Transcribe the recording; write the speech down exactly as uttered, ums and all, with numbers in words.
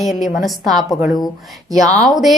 ಮನಸ್ತಾಪಗಳು ಯಾವುದೇ.